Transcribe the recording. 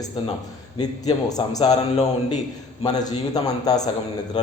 నిత్యము సంసారంలో ఉండి మన జీవితం అంతా సగం నిద్ర.